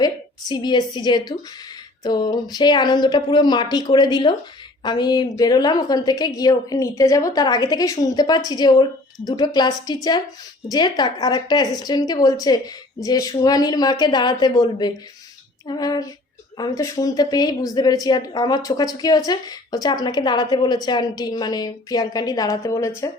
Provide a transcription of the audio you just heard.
CBSE যেহেতু। তো সেই আনন্দটা পুরো মাটি করে দিল। আমি বেরোলাম ওখান থেকে, গিয়ে ওকে নিতে যাব। তার আগে থেকেই শুনতে পাচ্ছি যে ওর দুটো ক্লাস টিচার যে আর একটা অ্যাসিস্ট্যান্টকে বলছে যে সুহানির মাকে দাঁড়াতে বলবে। আর আমি তো শুনতে পেয়েই বুঝতে পেরেছি। আর আমার চোখাচোখি হয়েছে, বলছে আপনাকে দাঁড়াতে বলেছে আন্টি, মানে প্রিয়াঙ্কা আন্টি দাঁড়াতে বলেছে।